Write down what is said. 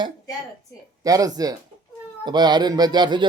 તૈયાર જ છે. તો ભાઈ આર્યનભાઈ તૈયાર થઈ ગયો.